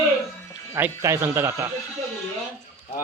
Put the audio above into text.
ऐक काय सांगता काका?